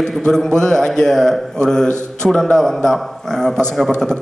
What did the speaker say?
இருக்கும்போது அங்கே ஒரு ஸ்டூடெண்ட்டாக வந்தான். பசங்க படத்தை பற்றி.